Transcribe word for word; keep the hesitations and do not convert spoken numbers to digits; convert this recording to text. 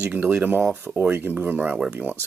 You can delete them off, or you can move them around wherever you want.